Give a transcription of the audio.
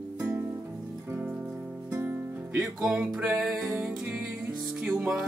E compreendes que o mar.